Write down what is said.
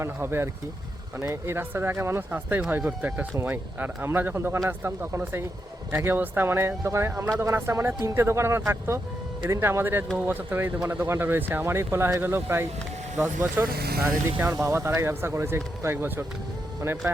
হবে আর কি। মানে এই রাস্তাতে আগে মানুষ আসতেই ভয় করতো একটা সময়। আর আমরা যখন দোকানে আসতাম তখনও সেই একই অবস্থা। মানে দোকানে আমরা দোকানে আসতাম মানে তিনটে দোকান ওখানে থাকতো। এদিনটা আমাদের আজ বহু বছর থেকে এই দোকানটা রয়েছে। আমারই খোলা হয়ে গেলো প্রায় 10 বছর, আর এদিকে আমার বাবা তারাই ব্যবসা করেছে কয়েক বছর, মানে প্রায়।